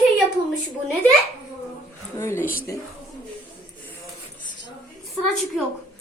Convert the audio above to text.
Yapılmış bu neden? Öyle işte. Sıra çık yok.